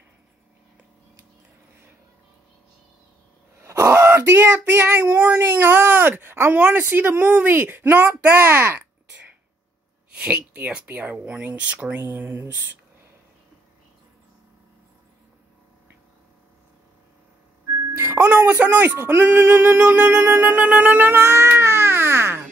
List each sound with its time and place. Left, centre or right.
3.8 s speech: right
10.1 s speech: centre
12.0 s speech: right
17.9 s speech: right